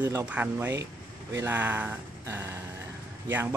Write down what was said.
เราพันไว้เวลา ยาง